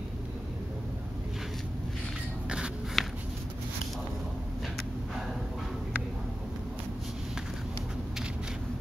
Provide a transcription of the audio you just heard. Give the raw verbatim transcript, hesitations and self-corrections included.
这个点我。